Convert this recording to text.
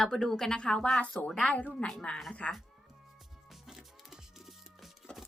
เราไปดูกันนะคะว่าโสได้รุ่นไหนมานะคะ